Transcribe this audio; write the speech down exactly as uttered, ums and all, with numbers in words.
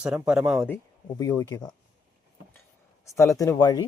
അവസരം പരമാവധി ഉപയോഗിക്കുക. സ്ഥലത്തിന് വഴി.